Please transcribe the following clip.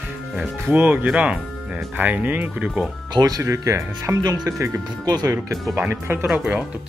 네, 부엌이랑 다이닝 그리고 거실 이렇게 3종 세트 이렇게 묶어서 이렇게 또 많이 팔더라고요. 또.